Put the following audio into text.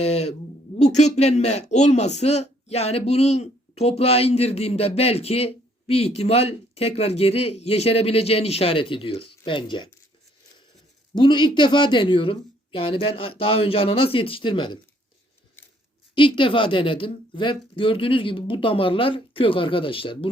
Bu köklenme olması, yani bunun toprağa indirdiğimde belki bir ihtimal tekrar geri yeşerebileceğini işaret ediyor bence. Bunu ilk defa deniyorum. Yani ben daha önce ananas yetiştirmedim. İlk defa denedim ve gördüğünüz gibi bu damarlar kök arkadaşlar.